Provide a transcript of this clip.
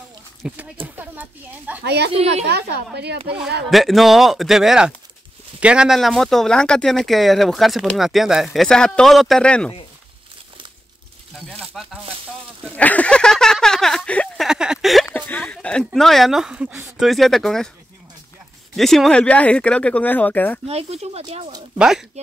Hay que buscar una tienda. Allá está una casa para ir a pedir agua. No, de veras. Quien anda en la moto blanca tiene que rebuscarse por una tienda. Esa es a todo terreno. Sí. También las patas son a todo terreno. No, ya no. Suficiente con eso. Ya hicimos el viaje, creo que con eso va a quedar. No hay cuchumba de agua. Bye.